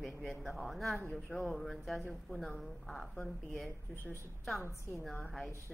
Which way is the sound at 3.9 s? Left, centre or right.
Left.